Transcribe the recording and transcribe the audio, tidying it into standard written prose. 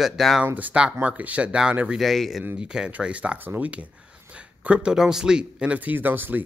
Shut down, the stock market shut down every day, and you can't trade stocks on the weekend. Crypto don't sleep. NFTs don't sleep.